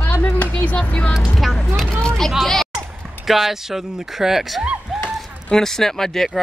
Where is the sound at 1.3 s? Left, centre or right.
Centre.